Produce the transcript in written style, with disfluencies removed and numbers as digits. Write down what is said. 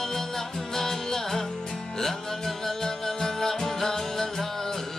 La la la la la la la la la la la la.